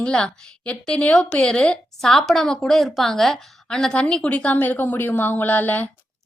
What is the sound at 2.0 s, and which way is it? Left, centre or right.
A woman's voice, centre.